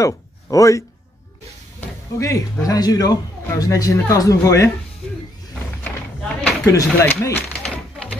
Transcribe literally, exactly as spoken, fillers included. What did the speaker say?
Zo, hoi. Oké, daar zijn ze, Udo. Gaan we ze netjes in de tas doen voor je. Kunnen ze gelijk mee.